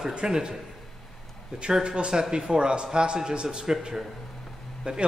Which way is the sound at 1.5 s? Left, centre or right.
Right.